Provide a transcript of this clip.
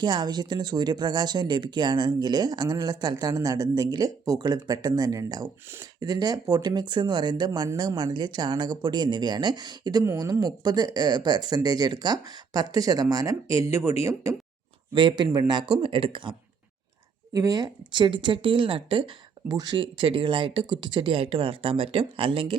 ആവശ്യത്തിന് സൂര്യപ്രകാശം ലഭിക്കുകയാണെങ്കിൽ, അങ്ങനെയുള്ള സ്ഥലത്താണ് നടുന്നതെങ്കിൽ പൂക്കൾ പെട്ടെന്ന് തന്നെ ഉണ്ടാവും. ഇതിന്റെ പോട്ടി മിക്സ് എന്ന് പറയുന്നത് മണ്ണ്, മണൽ, ചാണകപ്പൊടി എന്നിവയാണ്. ഇത് മൂന്നും 30% എടുക്കാം. 10% എല്ലുപൊടിയും വേപ്പിൻ പിണ്ണാക്കും എടുക്കാം. ഇവയെ ചെടിച്ചട്ടിയിൽ നട്ട് ബുഷി ചെടികളായിട്ട് കുറ്റിച്ചെടിയായിട്ട് വളർത്താൻ പറ്റും. അല്ലെങ്കിൽ